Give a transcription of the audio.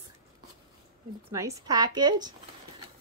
It's a nice package.